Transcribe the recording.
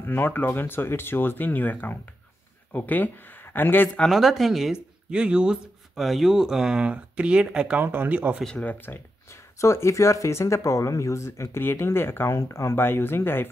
Not login, so it shows the new account. Okay, and guys, another thing is you create account on the official website. So if you are facing the problem creating the account by using the